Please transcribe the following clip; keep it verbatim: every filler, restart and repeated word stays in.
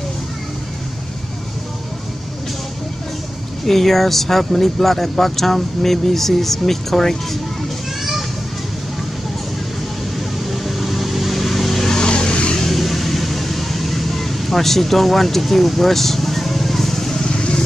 Ears have many blood at bottom. Maybe she's miscarriage. Or she don't want to give birth.